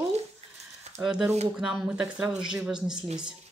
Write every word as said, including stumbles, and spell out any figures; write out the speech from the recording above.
Дорогу к нам, мы так сразу же и вознеслись.